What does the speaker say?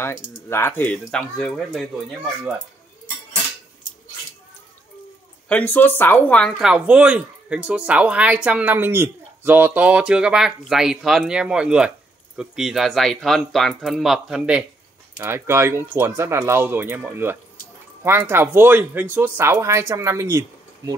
Đấy, giá thể trong rêu hết lên rồi nhé mọi người. Hình số 6 Hoàng Thảo Vôi, hình số 6 250.000. Giò to chưa các bác, dày thân nhé mọi người. Cực kỳ là dày thân, toàn thân mập, thân đẹp. Đấy, cây cũng thuần rất là lâu rồi nhé mọi người. Hoàng Thảo Vôi, hình số 6 250.000.